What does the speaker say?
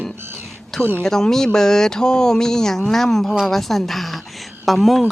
ทุ่นก็ต้องมีเบอร์โทรมีอิหยังนำ เพราะว่าว่าซั้นถ้าประมง